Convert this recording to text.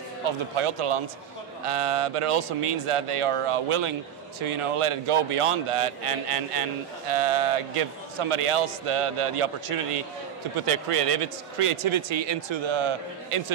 Of the Pajottenland, but it also means that they are willing to, you know, let it go beyond that and give somebody else the opportunity to put their creativity into the